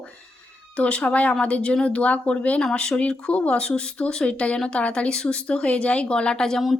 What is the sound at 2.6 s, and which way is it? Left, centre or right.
Speech, centre.